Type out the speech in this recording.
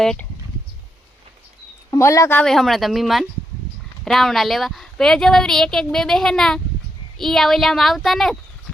હેઠ મલક આવે હમણાં તો મહેમાન રાવણા લેવા. તો એ જવાબ એક એક બે બે હે ના ઈ આ ઓલામાં આવતા ને.